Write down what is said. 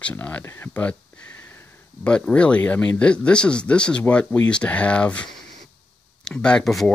Or not. But really, I mean, this is what we used to have back before.